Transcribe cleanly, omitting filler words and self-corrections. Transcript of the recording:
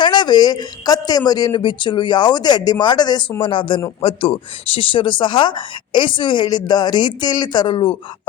ತಕ್ಷಣವೇ ಕತ್ತೆ ಮರಿಯನ್ನು ಬಿಚ್ಚಲು ಯಾವುದೇ ಅಡ್ಡಿ ಮಾಡದೆ ಸುಮ್ಮನಾದನು. ಮತ್ತು ಶಿಷ್ಯರು ಸಹ ಯೇಸು ಹೇಳಿದ್ದ ರೀತಿಯಲ್ಲಿ ತರಲು.